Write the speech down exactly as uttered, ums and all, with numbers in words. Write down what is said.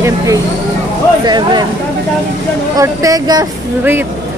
M A seven. Ortega Street.